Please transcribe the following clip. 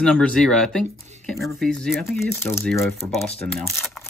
Number 0. I think, can't remember if he's 0. I think he is still 0 for Boston now.